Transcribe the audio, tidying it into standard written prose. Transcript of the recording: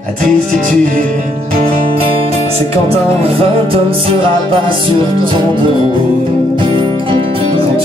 La tristitude, c'est quand un 20 tonnes se rabat sur ton dos. Quand